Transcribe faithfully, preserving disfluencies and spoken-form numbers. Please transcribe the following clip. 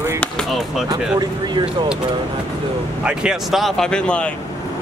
Oh, fuck yeah. I'm forty-three years old, bro, and I'm still... I can't stop. I've been like...